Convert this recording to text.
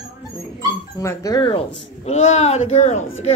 My girls. Ah, the girls. The girls.